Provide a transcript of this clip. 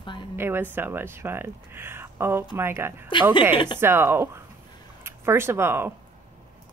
Fun. It was so much fun. Oh my god. Okay, so first of all,